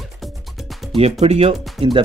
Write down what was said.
எப்படியோ இந்த